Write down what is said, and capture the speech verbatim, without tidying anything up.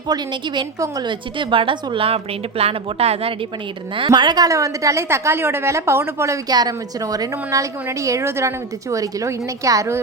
போல் இன்னைக்கு வெண்பொங்கல் வச்சுட்டு வடை சுடலாம் அப்படின்ட்டு பிளானை போட்டு அதான் ரெடி பண்ணிக்கிட்டு இருந்தேன். மழை காலம் வந்துட்டாலே தக்காளியோட விலை பவுனு போல விற்க ஆரம்பிச்சிடும். ஒரு ரெண்டு மூணு நாளைக்கு முன்னாடி எழுபது ரூபான்னு வித்துச்சு ஒரு கிலோ. இன்னைக்கு அறுபது.